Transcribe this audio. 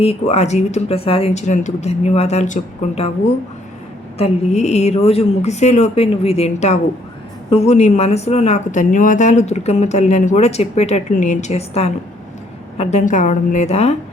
నీకు ఆ జీవితం ప్రసాదించినందుకు ధన్యవాదాలు చెప్పుకుంటావు. తల్లి, ఈరోజు ముగిసేలోపే నువ్వు ఇది వింటావు. నువ్వు నీ మనసులో నాకు ధన్యవాదాలు దుర్గమ్మ తల్లి అని కూడా చెప్పేటట్లు నేను చేస్తాను. అర్థం కావడం లేదా?